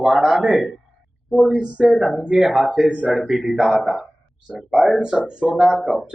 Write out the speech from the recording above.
વાળાને પોલીસે રંગે હાથે ઝડપી લીધા હતા. ઝડપાયેલ શખ્સોના કબજા.